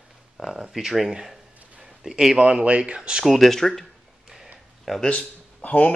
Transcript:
Featuring the Avon Lake School District. Now this home